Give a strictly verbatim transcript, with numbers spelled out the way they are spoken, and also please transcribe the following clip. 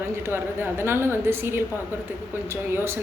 குறைஞ்சிட்டு வர்றது. அதனால் வந்து சீரியல் பார்க்குறதுக்கு கொஞ்சம் யோசனை.